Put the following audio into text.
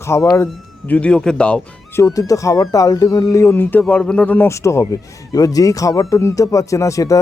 খাবার যদি ওকে দাও, সে অতিরিক্ত খাবারটা আলটিমেটলি ও নিতে পারবে না, ওটা নষ্ট হবে। এবার যেই খাবারটা নিতে পারছে না, সেটা।